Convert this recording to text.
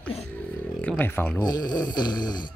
คือบ่ไปเฝ้าลูก